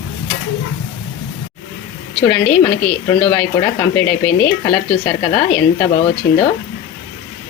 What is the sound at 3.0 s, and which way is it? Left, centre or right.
Speech, centre.